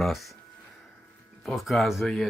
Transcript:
Нас показує.